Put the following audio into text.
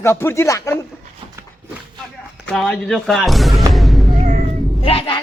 ગફુરજી લાકડ. કાવાજી જો કાલ.